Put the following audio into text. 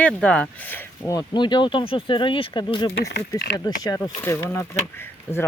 Да. От. Ну, діло в тому, що сироїжка дуже швидко після доща росте. Вона прям зразу.